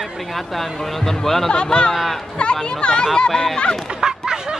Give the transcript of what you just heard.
Peringatan kalau nonton bola, nonton bola, bukan nonton HP.